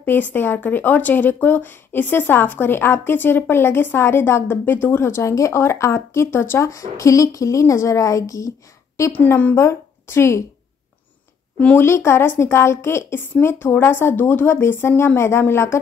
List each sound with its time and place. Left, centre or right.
0.0 s speech: left
6.7 s a woman's voice: left
11.7 s speech: left